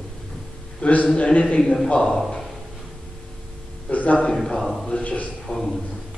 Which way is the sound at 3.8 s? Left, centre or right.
Left.